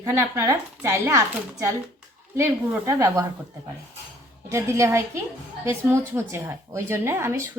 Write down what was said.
এখানে আপনারা চাইলে আতপ চালের গুঁড়োটা ব্যবহার করতে পারেন। এটা দিলে হয় কি বেশ মুচমুচে হয়, ওই জন্যে আমি।